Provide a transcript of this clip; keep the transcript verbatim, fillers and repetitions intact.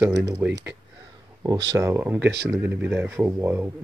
In a week or so. I'm guessing they're going to be there for a while.